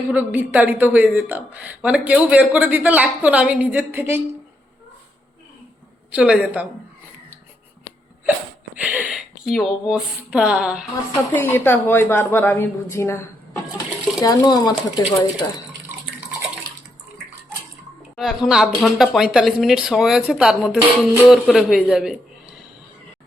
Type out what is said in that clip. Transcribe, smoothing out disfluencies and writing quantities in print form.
পুরো বিতাড়িত হয়ে যেতাম, মানে কেউ বের করে দিতে লাগতো না, আমি নিজের থেকেই চলে যেতাম। কি অবস্থা! আমার সাথেই এটা হয় বারবার, আমি বুঝি না কেন আমার সাথে হয় এটা। এখন আধ ঘন্টা 45 মিনিট সময় আছে, তার মধ্যে সুন্দর করে হয়ে যাবে।